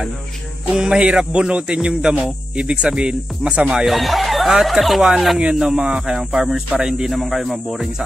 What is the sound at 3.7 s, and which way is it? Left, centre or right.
Speech, centre.